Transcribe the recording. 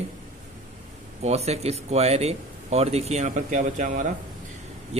Cosec square A, और देखिए यहाँ पर क्या बचा हमारा?